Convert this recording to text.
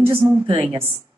Montanhas.